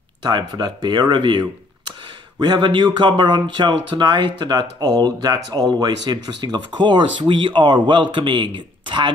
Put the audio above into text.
Time for that beer review. We have a newcomer on the channel tonight, and that's always interesting. Of course, we are welcoming